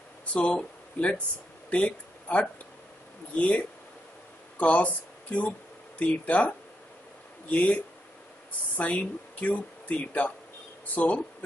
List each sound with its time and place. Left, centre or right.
0.2 s speech: centre